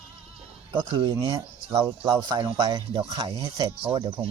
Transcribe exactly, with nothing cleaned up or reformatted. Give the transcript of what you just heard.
ก็คืออย่างนี้เราเราใส่ลงไปเดี๋ยวไขให้เสร็จเพราะว่าเดี๋ยวผม